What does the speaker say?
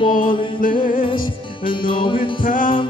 Fall in place, and know in time.